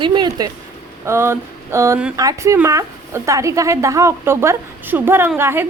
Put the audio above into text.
मिळते. आठवी माळ, तारीख आहे 10 ऑक्टोबर. शुभ रंग आहे.